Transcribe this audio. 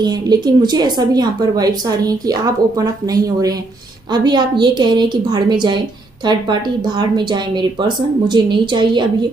हैं, लेकिन मुझे ऐसा भी यहाँ पर वाइब्स आ रही हैं कि आप ओपन अप नहीं हो रहे हैं। अभी आप ये कह रहे हैं कि भाड़ में जाए थर्ड पार्टी, भाड़ में जाए मेरे पर्सन, मुझे नहीं चाहिए अभी।